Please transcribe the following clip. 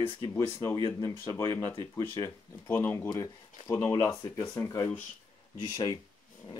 Błysnął jednym przebojem na tej płycie Płoną góry, płoną lasy. Piosenka już dzisiaj